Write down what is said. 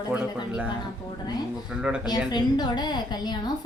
போடப்படல. கண்டிப்பாக நான் போடுறேன். உங்கள் ஃப்ரெண்டோட என் கல்யாணம். ஃப்ரெண்டோட கல்யாணம்.